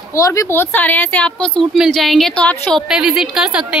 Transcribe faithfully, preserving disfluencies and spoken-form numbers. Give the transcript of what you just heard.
और भी बहुत सारे ऐसे आपको सूट मिल जाएंगे, तो आप शॉप पे विजिट कर सकते हैं।